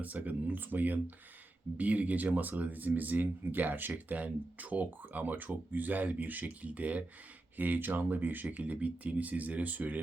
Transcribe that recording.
Sakın unutmayın. Bir Gece Masalı dizimizin gerçekten çok ama çok güzel bir şekilde, heyecanlı bir şekilde bittiğini sizlere söylemek.